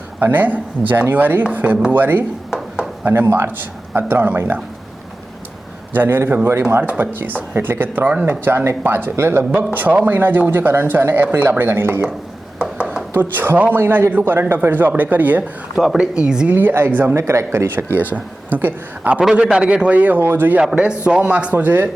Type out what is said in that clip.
અને જાન્યુઆરી, ફેબ્રુઆરી અને માર્ચ, આ 3 મહિના, જાન્યુઆરી, ફેબ્રુઆરી, માર્ચ, 25, એટલે કે 3 ને 4 ને 1 5, એટલે લગભગ 6 મહિના જેવું જે કરંટ છે. અને એપ્રિલ આપણે ગણી લઈએ તો 6 મહિના જેટલું કરંટ અફેર્સ જો આપણે કરીએ તો આપણે ઇઝીલી આ એક્ઝામને ક્રેક કરી શકીએ છીએ. ઓકે, આપણો જે ટાર્ગેટ હોય એ હોવો જોઈએ આપણે 100 માર્ક્સનો જે.